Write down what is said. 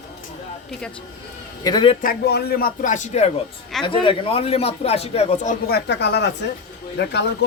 ঠিক আছে। এটা রেট থাকবে অনলি মাত্র 80 টাকা গজ। আচ্ছা দেখেন, অনলি মাত্র 80 টাকা গজ। অল্প কয়েকটা কালার আছে, এটা কালার।